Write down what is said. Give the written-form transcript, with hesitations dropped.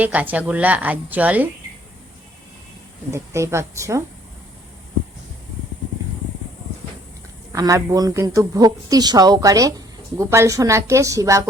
কাঁচাগোল্লা আর জল দেখতেই পাচ্ছ। আমার বোন কিন্তু ভক্তি সহকারে গোপাল সোনাকে সেবা।